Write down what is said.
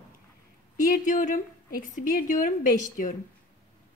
1 diyorum, eksi 1 diyorum, 5 diyorum.